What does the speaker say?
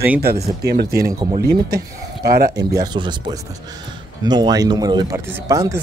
30 de septiembre tienen como límite para enviar sus respuestas. No hay número de participantes.